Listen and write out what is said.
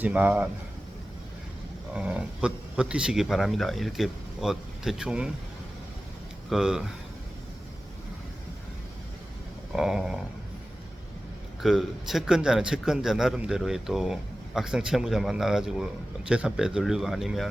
지만 버티시기 바랍니다. 이렇게 대충 그 채권자는 채권자 나름대로의 또 악성 채무자 만나가지고 재산 빼돌리고 아니면.